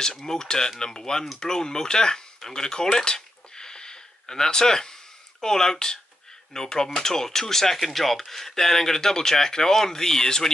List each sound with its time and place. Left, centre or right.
0.2 s speech: left